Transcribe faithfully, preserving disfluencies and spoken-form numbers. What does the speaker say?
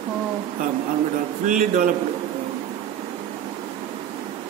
Army develop fully developed.